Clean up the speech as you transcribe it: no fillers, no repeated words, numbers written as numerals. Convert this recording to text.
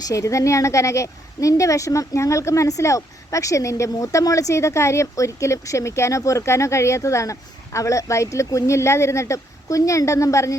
ശരി തന്നെയാണ് കനകെ, നിന്റെ വിഷമം ഞങ്ങൾക്ക് മനസ്സിലാവും. പക്ഷെ നിന്റെ മൂത്ത മോള് ചെയ്ത കാര്യം ഒരിക്കലും ക്ഷമിക്കാനോ പൊറുക്കാനോ കഴിയാത്തതാണ്. അവൾ വയറ്റിൽ കുഞ്ഞില്ലാതിരുന്നിട്ടും കുഞ്ഞുണ്ടെന്നും പറഞ്ഞ്.